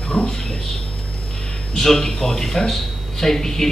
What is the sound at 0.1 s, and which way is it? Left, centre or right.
Speech, centre.